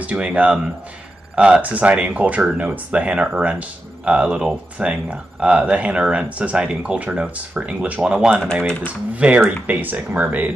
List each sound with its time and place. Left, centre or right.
0.0 s speech: centre